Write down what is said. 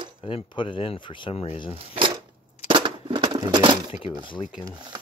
I didn't put it in for some reason. Maybe I didn't think it was leaking.